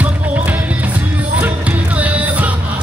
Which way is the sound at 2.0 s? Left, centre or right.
Centre.